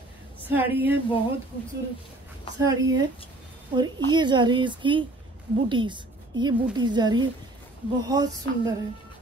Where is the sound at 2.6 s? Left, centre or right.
Centre.